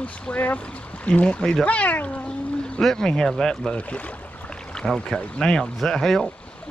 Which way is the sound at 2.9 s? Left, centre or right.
Centre.